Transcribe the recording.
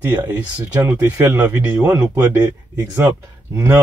A. E jan nou te fè l nan videyo an, nou pran de egzanp nan.